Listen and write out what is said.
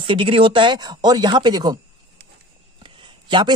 Degree होता है। और यहाँ पे देखो, यहाँ पे।